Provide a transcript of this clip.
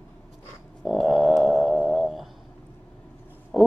Oh,